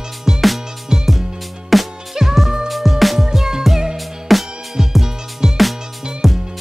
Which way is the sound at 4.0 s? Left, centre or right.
Centre.